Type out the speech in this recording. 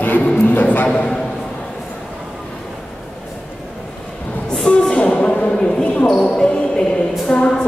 .56分。 C 場運動員編號 A003。